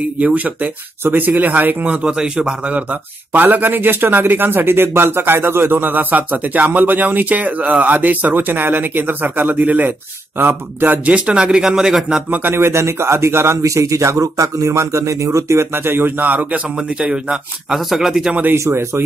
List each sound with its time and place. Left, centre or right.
0.2 s speech: right
1.0 s speech: right
2.0 s speech: centre
2.7 s speech: right
11.1 s speech: right
12.5 s speech: right
15.7 s speech: right
16.3 s speech: right
17.0 s speech: centre
17.7 s speech: centre
18.7 s speech: right